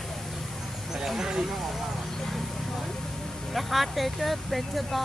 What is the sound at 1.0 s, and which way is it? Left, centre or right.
Speech, centre.